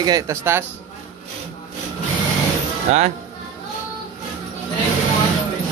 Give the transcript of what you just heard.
Kay tas-tas? Ha?